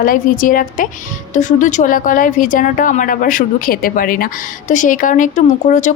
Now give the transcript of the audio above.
কলাই ভিজিয়ে রাখতে। তো শুধু ছোলা কলাই ভেজানোটাও আমার আবার শুধু খেতে পারি না, তো সেই কারণে একটু মুখরোচক।